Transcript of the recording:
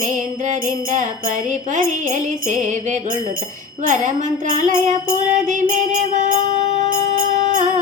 ನೇಂದ್ರರಿಂದ ಪರಿಪರಿಯಲಿ ಸೇವೆಗೊಳ್ಳುತ್ತ ವರ ಮಂತ್ರಾಲಯ ಪುರದಿ ಮೆರೆವ.